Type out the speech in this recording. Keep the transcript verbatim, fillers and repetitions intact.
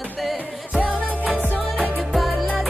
C'è una canzone che parla.